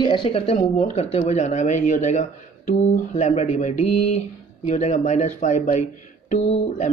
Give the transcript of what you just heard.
ऐसे करते move on करते हुए जाना है हमें। ये हो जाएगा 2 lambda d by d, ये हो जाएगा -5/2।